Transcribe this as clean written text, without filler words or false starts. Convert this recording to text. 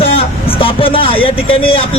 स्थापना या ठिकाणी आपल्या.